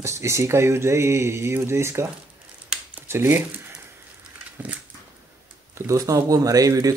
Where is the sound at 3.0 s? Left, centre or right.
Right.